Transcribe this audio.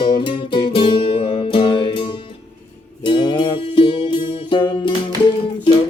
ตนที่ตัวไป อยากสุขสันต์ส